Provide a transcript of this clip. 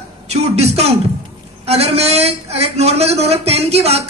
छूट, डिस्काउंट। अगर मैं नॉर्मल से नॉर्मल पेन की बात।